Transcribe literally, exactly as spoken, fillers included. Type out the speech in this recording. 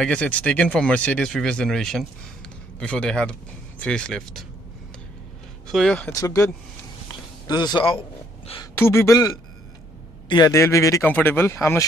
I guess it's taken from Mercedes previous generation before they had facelift. So yeah, it's look good. This is how two people, yeah, they'll be very comfortable. I'm not.